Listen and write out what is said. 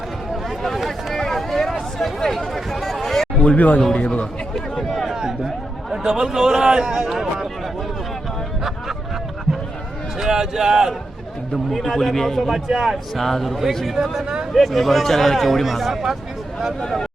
कोलबी बघा एवढी आहे बघा एकदम. डबल कवर आहे, 6000. एकदम मोठी कोलबी आहे एकदम. 6000 रुपयाची. म्हणजे बघा, विचार करा केवढी महाग आहे.